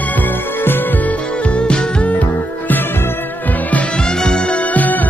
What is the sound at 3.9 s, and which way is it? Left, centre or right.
Music, centre.